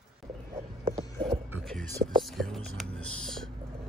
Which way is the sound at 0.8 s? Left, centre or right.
Right.